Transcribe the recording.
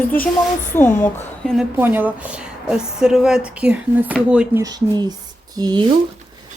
Дуже мало сумок, я не поняла. Серветки на сьогоднішній стіл.